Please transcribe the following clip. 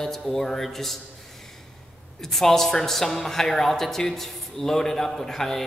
or just it falls from some higher altitude, loaded up with high